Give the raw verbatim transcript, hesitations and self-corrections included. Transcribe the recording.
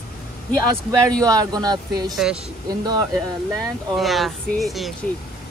He asked where you are gonna fish, Fish. In the uh, land or Yeah, sea. sea. Sea.